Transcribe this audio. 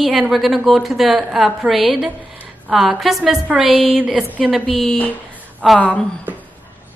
And we're gonna go to the parade, Christmas parade. It's gonna be.